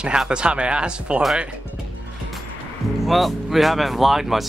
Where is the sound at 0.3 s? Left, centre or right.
Right.